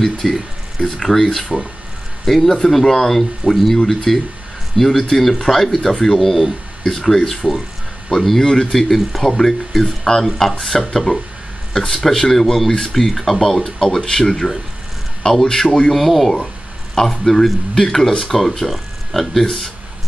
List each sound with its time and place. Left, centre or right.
0.0 s speech: centre
0.7 s speech: centre
1.0 s speech: centre
8.8 s speech: centre
15.9 s speech: centre